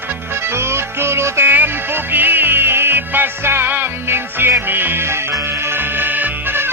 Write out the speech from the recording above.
Tuttu lu tempu chi passammu insiemi.